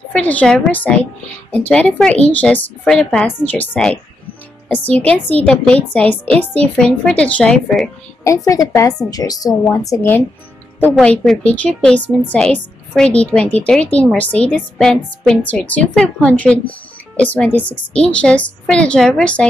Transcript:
for the driver's side and 24 inches for the passenger side. As you can see, the blade size is different for the driver and for the passenger. So once again, the wiper blade replacement size for the 2013 Mercedes-Benz Sprinter 2500 is 26 inches for the driver's side.